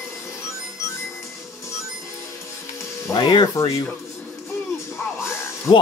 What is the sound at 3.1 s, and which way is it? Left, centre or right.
Music, left.